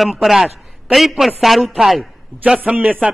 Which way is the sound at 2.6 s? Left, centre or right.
Right.